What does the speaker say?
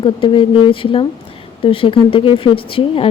করতে গিয়েছিলাম, তো সেখান থেকে ফিরছি। আর